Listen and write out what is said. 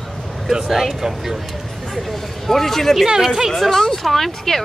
Does not compute. What did you let me You know, it takes a long time to get